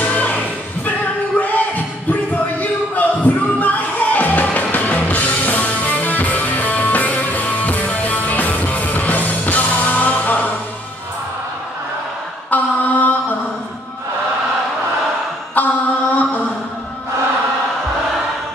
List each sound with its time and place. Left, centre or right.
0.0 s music: left
1.4 s a sound: left
4.7 s music: left
12.4 s mantra: left
15.5 s mantra: left